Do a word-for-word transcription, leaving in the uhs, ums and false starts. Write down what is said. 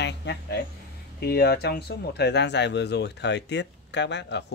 Nhé. Đấy. Thì uh, trong suốt một thời gian dài vừa rồi, thời tiết các bác ở khu